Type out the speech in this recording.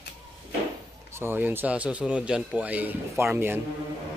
So yun, sa susunod dyan po ay farm yan.